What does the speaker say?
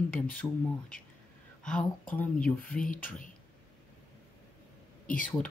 Them so much. How come your victory is what?